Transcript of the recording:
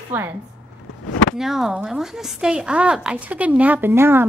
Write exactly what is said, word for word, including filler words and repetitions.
Ones. No, I want to stay up. I took a nap and now I'm